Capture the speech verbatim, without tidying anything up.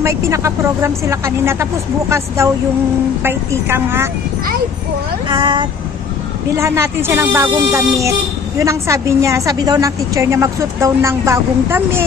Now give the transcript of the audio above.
May pinaka-program sila kanina. Tapos bukas daw yung Baitika nga. At bilhan natin siya ng bagong damit. Yun ang sabi niya. Sabi daw ng teacher niya, magsuot daw ng bagong damit.